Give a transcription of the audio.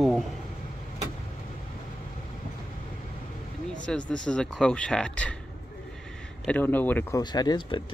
Denise says this is a cloche hat. I don't know what a cloche hat is, but